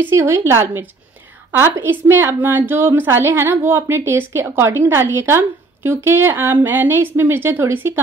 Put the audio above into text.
पिसी हुई लाल मिर्च। आप इसमें जो मसाले हैं ना वो अपने टेस्ट के अकॉर्डिंग डालिएगा, क्योंकि मैंने इसमें मिर्चें थोड़ी सी कम।